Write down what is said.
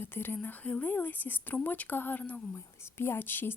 4 нахилились і струмочка гарно вмились. 5, 6.